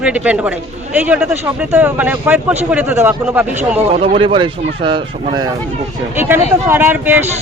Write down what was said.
Depend করে। এই জলটা তো সবরে তো মানে কয়েক কলসি করে তো দেওয়া কোনোভাবেই সম্ভব। কত পরিবার এই সমস্যা মানে ভুগছে? এখানে তো পাড়ার বেশ।